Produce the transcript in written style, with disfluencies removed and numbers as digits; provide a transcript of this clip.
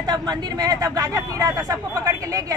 तब मंदिर में है, तब गांजा पी रहा था, सबको पकड़ के ले गया।